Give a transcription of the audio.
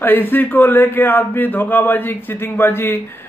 इसी को लेके आदमी धोखाबाजी, चीटिंगबाजी।